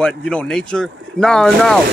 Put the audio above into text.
But you know, nature. No, no.